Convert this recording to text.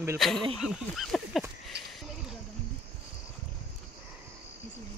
बिल्कुल नहीं।